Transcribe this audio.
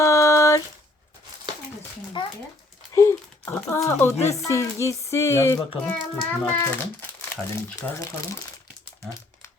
Aa, o da silgisi. Yaz bakalım. Dur şunu açalım. Kalemi çıkar bakalım. Heh.